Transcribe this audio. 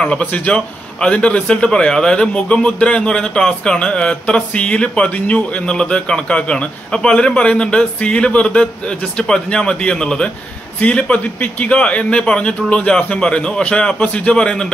അപ്പൊ സിജോ അതിന്റെ റിസൾട്ട് പറയാം. അതായത് മുഖമുദ്ര എന്ന് പറയുന്ന ടാസ്ക് ആണ്, എത്ര സീല് പതിഞ്ഞു എന്നുള്ളത് കണക്കാക്കുകയാണ്. അപ്പൊ പലരും പറയുന്നുണ്ട് സീല് വെറുതെ ജസ്റ്റ് പതിഞ്ഞാ മതി എന്നുള്ളത്, സീല് പതിപ്പിക്കുക എന്നേ പറഞ്ഞിട്ടുള്ളൂ ജാസ്മിൻ പറയുന്നു. പക്ഷെ അപ്പൊ സിജോ പറയുന്നുണ്ട്.